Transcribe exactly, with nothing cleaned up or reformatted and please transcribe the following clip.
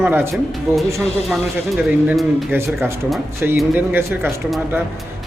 আছেন, বহু সংখ্যক মানুষ আছেন যারা ইন্ডিয়ান গ্যাসের কাস্টমার। সেই ইন্ডিয়ান গ্যাসের কাস্টমাররা।